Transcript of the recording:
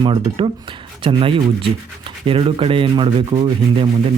ಮಾಡಿಬಿಟ್ಟು ಚೆನ್ನಾಗಿ ಉಜ್ಜಿ. ಎರಡು ಕಡೆ ಏನು ಮಾಡಬೇಕು, ಹಿಂದೆ ಮುಂದೆ.